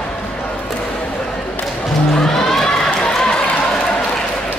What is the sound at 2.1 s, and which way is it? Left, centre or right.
Music, centre.